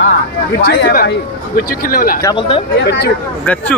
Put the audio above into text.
गुच्चू खेलने वाला। क्या बोलते हैं? गच्चू। गच्चू।